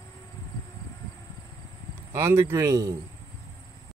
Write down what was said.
On the green.